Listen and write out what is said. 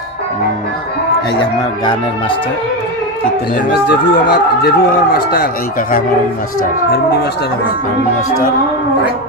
এই যে আমার গানের মাস্টার, কীর্তনের মাস্টার। জেঠু আমার মাস্টার। এই কাকা আমার ওই master, harmony master আমার। Harmony master.